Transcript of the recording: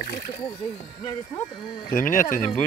Стекло уже У меня здесь мокро, но Для меня ты не будешь.